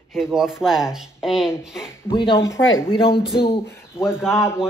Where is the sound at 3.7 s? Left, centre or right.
Centre.